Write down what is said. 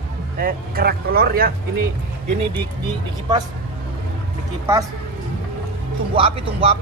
Kerak telur ya. Ini dikipas, tumbuh api.